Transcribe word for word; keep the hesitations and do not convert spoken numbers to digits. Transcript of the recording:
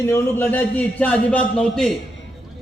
निवडणूक लढण्याची इच्छा अजिबात नव्हती.